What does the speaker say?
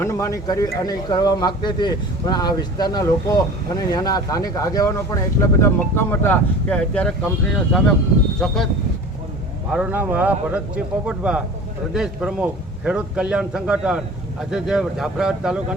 મનમાની કરી અને એ કરવા માગતી હતી, પણ આ વિસ્તારના લોકો અને ત્યાંના સ્થાનિક આગેવાનો પણ એટલા બધા મક્કમ હતા કે અત્યારે કંપનીના સામે સખત. મારું નામ વાળા ભરતસિંહ પોપટભા, પ્રદેશ પ્રમુખ, ખેડૂત કલ્યાણ સંગઠન. આજે જે જાફરાબાદ તાલુકાના.